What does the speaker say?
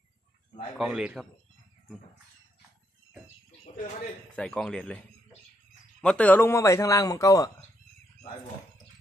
กองเลดครับ ใส่กองเลดเลย มอเตอร์เอาลงมาไว้ทางล่างมันเก้าอ่ะ